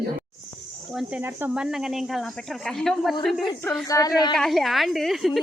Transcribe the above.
ಒಂತೆ ನಡ್ತೊಂಬನ್ನಗ ಎಂಕಲ್ನ ಪೆಟ್ರೋಲ್ ಖಾಲಿ, ಪೆಟ್ರೋಲ್ ಖಾಲಿ ಆಂಡ್.